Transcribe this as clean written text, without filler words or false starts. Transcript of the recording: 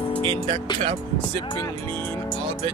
In the club, sipping lean all the